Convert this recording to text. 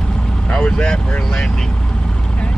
How was that for a landing? Okay.